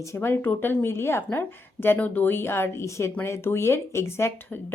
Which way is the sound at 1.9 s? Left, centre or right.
Left.